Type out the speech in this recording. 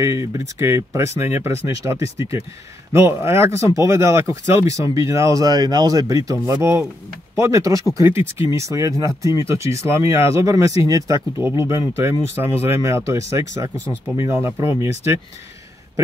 Britskej presnej, nepresnej štatistike. No a ako som povedal, ako chcel by som byť naozaj, naozaj Britom, lebo poďme trošku kriticky myslieť nad týmito číslami a zoberme si hneď takú tú obľúbenú tému, samozrejme, a to je sex, ako som spomínal na prvom mieste.